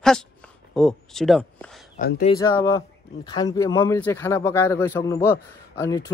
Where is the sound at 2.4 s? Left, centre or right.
Centre.